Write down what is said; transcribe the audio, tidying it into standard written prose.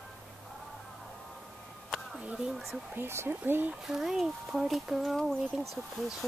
Waiting so patiently. Hi, party girl, waiting so patiently.